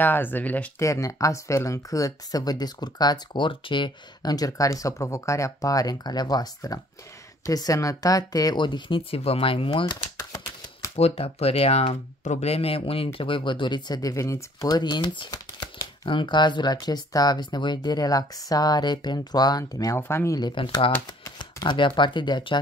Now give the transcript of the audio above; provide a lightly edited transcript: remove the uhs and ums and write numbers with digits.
Vi le așterne astfel încât să vă descurcați cu orice încercare sau provocare apare în calea voastră. Pe sănătate, odihniți-vă mai mult, pot apărea probleme, unii dintre voi vă doriți să deveniți părinți. În cazul acesta aveți nevoie de relaxare pentru a întemeia o familie, pentru a avea parte de această